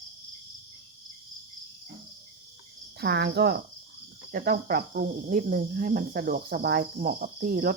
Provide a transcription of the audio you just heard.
ทางก็ จะต้องปรับปรุงอีกนิดนึงให้มันสะดวกสบายเหมาะกับที่รถ